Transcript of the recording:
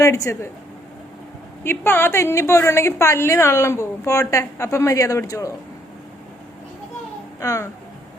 അടിച്ചത്. ഇപ്പൊ ആ തെന്നി പോയിട്ടുണ്ടെങ്കിൽ പല്ല് നള്ളം പോവും. പോട്ടെ, അപ്പം മര്യാദ പിടിച്ചോളൂ. ആ.